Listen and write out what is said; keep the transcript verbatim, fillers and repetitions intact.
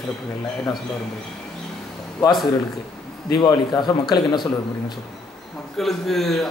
சிறப்புகள் என்ன சொல்ல விரும்புறீங்க? வாசகர்களுக்கு தீபாவளிக்காக மக்களுக்கு என்ன சொல்ல விரும்புறீங்கன்னு சொல்லுங்கள். மக்களுக்கு.